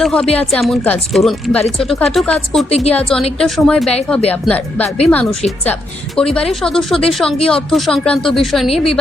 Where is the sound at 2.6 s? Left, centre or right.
Left.